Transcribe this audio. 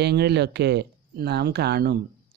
ങ്ങളിലൊക്കെ നാം കാണും.